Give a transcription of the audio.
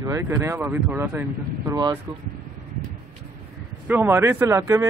Enjoy करें आप अभी थोड़ा सा इनका प्रवास को। तो हमारे इस इलाके में।